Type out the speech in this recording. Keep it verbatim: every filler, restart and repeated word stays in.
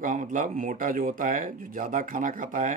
का मतलब मोटा जो होता है, जो ज़्यादा खाना खाता है।